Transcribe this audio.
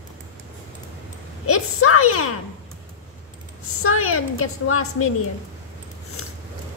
It's Cyan! Cyan gets the last minion.